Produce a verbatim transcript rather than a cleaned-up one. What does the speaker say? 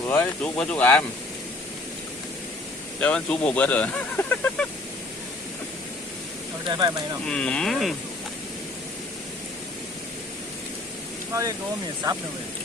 เฮ้ยสุกเบิดทุกอัน แต่มันสุกบ่เบิดเลย เอาใจไฟไหมเนาะ อืม เราเรียกว่ามีซับเลยเว้ย